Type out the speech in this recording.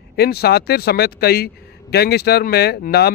इन शातिर समेत कई गैंगस्टर में नाम।